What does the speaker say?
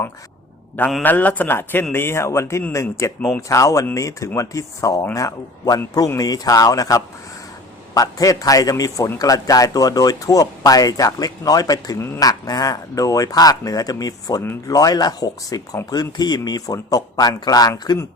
2 ดังนั้นลักษณะเช่นนี้ฮะวันที่ 1 7โมงเช้าวันนี้ถึงวันที่2นะฮะวันพรุ่งนี้เช้านะครับ ประเทศไทยจะมีฝนกระจายตัวโดยทั่วไปจากเล็กน้อยไปถึงหนักนะฮะ โดยภาคเหนือจะมีฝน60%ของพื้นที่มีฝนตกปานกลางขึ้น